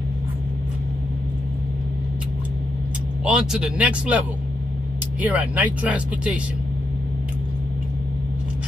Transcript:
On to the next level here at Knight Transportation.